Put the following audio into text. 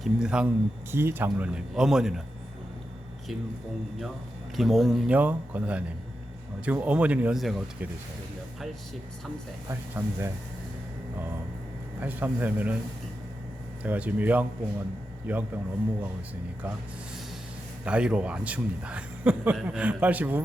김상기 장로님. 어머니는? 김옥녀. 김옥녀 권사님. 지금 어머니는 연세가 어떻게 되세요? 83세. 83세. 83세면은 제가 지금 요양병원 업무하고 있으니까 나이로 안 칩니다. 85.